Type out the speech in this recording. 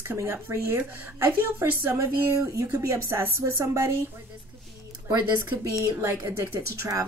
Coming up for you. I feel for some of you, you could be obsessed with somebody, or this could be like addicted to travel.